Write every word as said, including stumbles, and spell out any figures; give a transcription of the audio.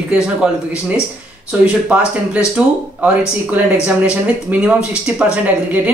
Educational qualification is, so you should pass ten plus two or its equivalent examination with minimum sixty percent aggregate.